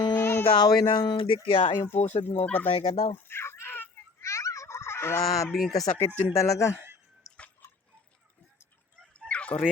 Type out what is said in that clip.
Gawin ng dikya, yung pusod mo, patay ka daw. Grabe kasakit yun talaga.